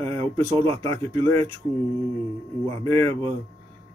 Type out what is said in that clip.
O pessoal do Ataque Epilético, o Ameba.